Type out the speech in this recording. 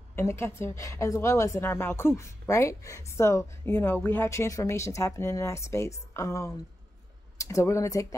In the Keter, as well as in our Malkuth, right? So, you know, we have transformations happening in that space. So we're going to take